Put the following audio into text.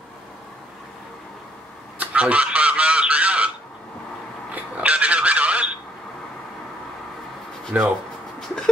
About 5 minutes regardless. Can you hear the guys? No.